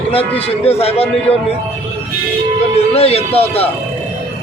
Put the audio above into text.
एकनाथजी शिंदे साहेबांनी जो निर्णय घेतला होता.